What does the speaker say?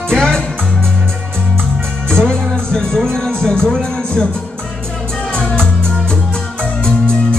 Sube la canción, sube la canción, sube la canción.